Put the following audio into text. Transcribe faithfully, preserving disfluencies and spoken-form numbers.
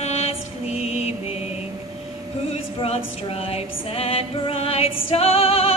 Last gleaming, whose broad stripes and bright stars.